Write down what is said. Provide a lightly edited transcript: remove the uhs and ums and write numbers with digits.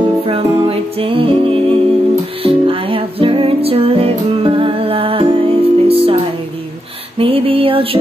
From within. I have learned to live my life beside you. Maybe I'll just